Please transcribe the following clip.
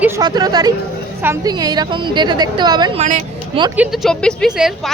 কি 17 তারিখ সামথিং এইরকম ডেটে দেখতে পাবেন। মানে মোট কিন্তু 24 পিসের।